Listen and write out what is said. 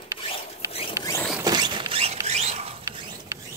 (no speech)